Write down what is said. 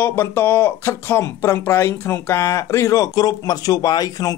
បន្តខិតខំប្រឹងប្រែងក្នុងការរិះរកគ្រប់មធ្យោបាយក្នុង